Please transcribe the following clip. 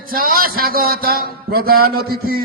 স্বাগত। প্রধান অতিথি।